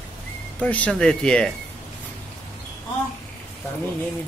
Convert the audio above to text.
Përshëndetje. Tani jemi.